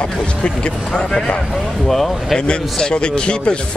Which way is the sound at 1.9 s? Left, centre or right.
Centre.